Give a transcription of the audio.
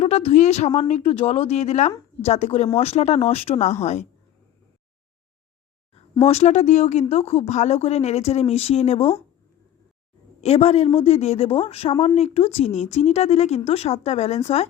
টমেটোটা ধুয়ে সামান্য একটু জলও দিয়ে দিলাম, যাতে করে মশলাটা নষ্ট না হয়। মশলাটা দিয়েও কিন্তু খুব ভালো করে নেড়েচেড়ে মিশিয়ে নেব। এবার এর মধ্যে দিয়ে দেব সামান্য একটু চিনি। চিনিটা দিলে কিন্তু স্বাদটা ব্যালেন্স হয়।